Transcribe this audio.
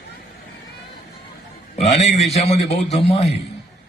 पण अनेक देशामध्ये बौद्ध धम्म आहे.